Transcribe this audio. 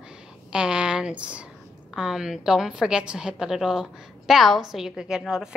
And don't forget to hit the little bell so you could get notifications.